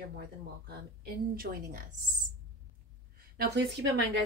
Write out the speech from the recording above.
You're more than welcome in joining us. Now, please keep in mind, guys,